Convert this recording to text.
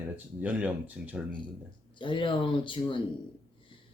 연령층 젊은 분들. 연령층은.